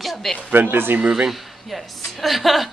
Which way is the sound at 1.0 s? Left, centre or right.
Centre.